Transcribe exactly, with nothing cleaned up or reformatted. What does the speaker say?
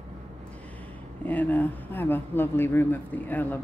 And uh, I have a lovely room of the uh,